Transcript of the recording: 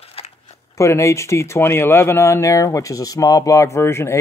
Put an HT2011 on there, which is a small block version,